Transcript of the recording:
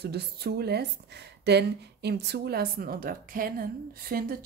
Du das zulässt, denn im Zulassen und Erkennen findet